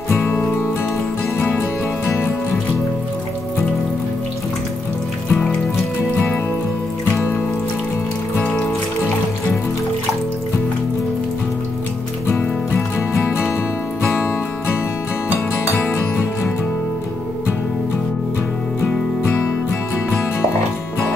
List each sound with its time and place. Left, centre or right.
0.1 s music: left
5.3 s music: centre
8.5 s music: centre
12.3 s music: left
18.9 s music: centre